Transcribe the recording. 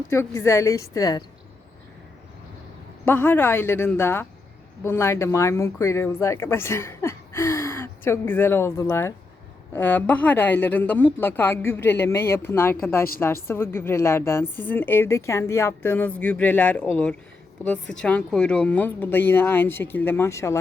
Çok güzelleştiler. Bahar aylarında bunlar da maymun kuyruğumuz arkadaşlar. Çok güzel oldular. Bahar aylarında mutlaka gübreleme yapın arkadaşlar. Sıvı gübrelerden. Sizin evde kendi yaptığınız gübreler olur. Bu da sıçan kuyruğumuz. Bu da yine aynı şekilde maşallah.